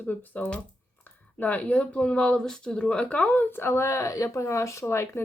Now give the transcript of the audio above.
Виписала. Да, я планувала вести другий аккаунт, але я поняла, що лайк не.